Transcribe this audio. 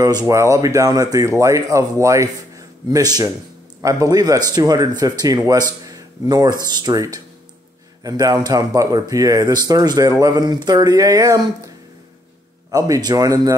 Goes well. I'll be down at the Light of Life Mission. I believe that's 215 West North Street in downtown Butler, PA. This Thursday at 11:30 a.m., I'll be joining